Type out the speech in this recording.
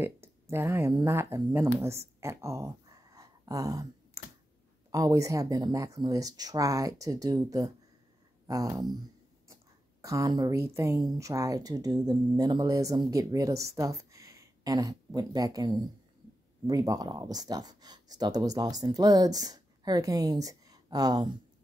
That I am not a minimalist at all. Always have been a maximalist. Tried to do the KonMari thing, tried to do the minimalism, get rid of stuff, and I went back and rebought all the stuff. Stuff that was lost in floods, hurricanes.